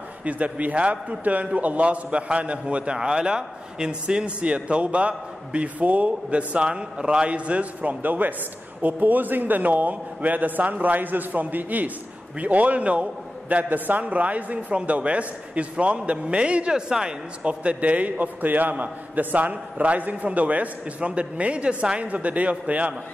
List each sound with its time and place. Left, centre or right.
0.2 s a man's voice: right